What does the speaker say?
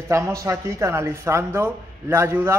Estamos aquí canalizando la ayuda.